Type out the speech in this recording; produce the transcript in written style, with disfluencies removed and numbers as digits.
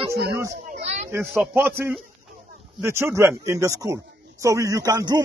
We use in supporting the children in the school. So if you can do.